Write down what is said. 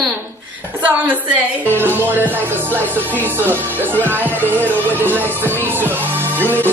That's all I'm gonna say. In the morning like a slice of pizza. That's when I had to hit her with the nice to meet you. You niggas.